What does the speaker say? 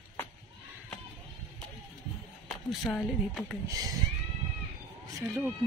Gusali dito guys. Sa loob.